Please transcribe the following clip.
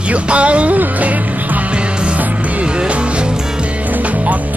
You only pop and spit.